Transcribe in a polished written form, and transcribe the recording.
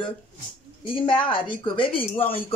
Imaaha edikop, ebi iñwọñ ikọ.